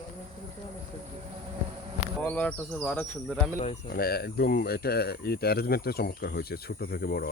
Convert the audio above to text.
মানে একদম এটা অ্যারেঞ্জমেন্টটা চমৎকার হয়েছে, ছোট থেকে বড়।